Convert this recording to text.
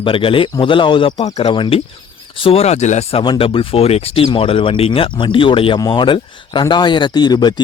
நண்பர்களே, முதலாவதாக பார்க்குற வண்டி சுவராஜில் 744 XT model வண்டிங்க. வண்டியுடைய மாடல் 2020.